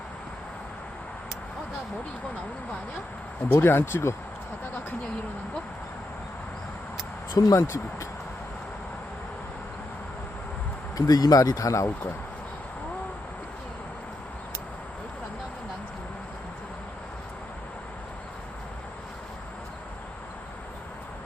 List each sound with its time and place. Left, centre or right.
3.5 s speech: left
4.6 s speech: left
7.3 s speech: left
10.9 s speech: left